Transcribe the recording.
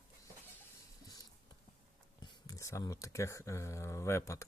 І саме в таких випадках.